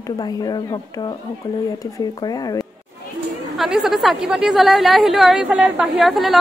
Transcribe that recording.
বাহিৰৰ ভক্তসকলেও ইয়াতে ভিৰ কৰে। আৰু আমি চবে চাকি বন্তি জ্বলাই ওলাই আহিলো আৰু ইফালে বাহিৰৰ ফালে।